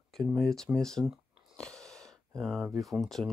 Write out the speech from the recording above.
Können wir jetzt messen. Wie funktioniert